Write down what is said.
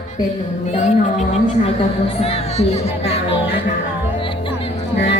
เป็นหนูๆน้องๆชาวตำบลสนามคีของเรานะคะ น่า